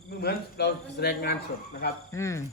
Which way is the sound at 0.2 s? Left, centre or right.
Left.